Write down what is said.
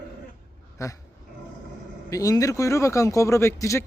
Heh. Bir indir kuyruğu bakalım, kobra bekleyecek.